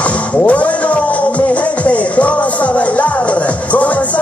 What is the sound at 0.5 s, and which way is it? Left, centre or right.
Music, left.